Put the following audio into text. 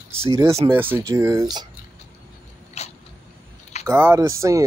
See, this message is God is saying.